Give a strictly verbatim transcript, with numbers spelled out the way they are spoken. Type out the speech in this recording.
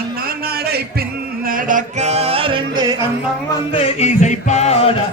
நடை பின்னடக்காரண்டு அண்ணன் வந்து இசை பாட.